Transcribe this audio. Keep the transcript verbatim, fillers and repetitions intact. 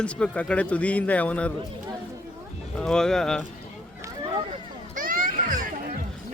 ಅನ್ಸ್ಬೇಕು ಆ ಕಡೆ ತುದಿಯಿಂದ ಯಾವನಾದ್ರು ಅವಾಗ.